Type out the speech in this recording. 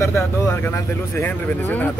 Tardes a todos al canal de Lucy Henry, bendiciones a